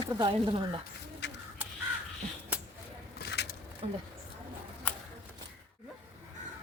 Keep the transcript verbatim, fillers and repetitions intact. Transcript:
എത്ര കായുണ്ടെന്ന് കണ്ടോ? ഉണ്ട്.